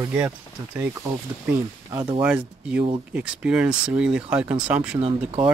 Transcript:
Forget to take off the pin, otherwise you will experience really high consumption on the car.